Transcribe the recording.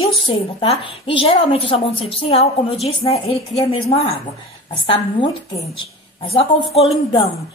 E o sebo, tá? E geralmente o sabão de sebo sem álcool, como eu disse, né? Ele cria mesmo a água. Mas tá muito quente. Mas olha como ficou lindão.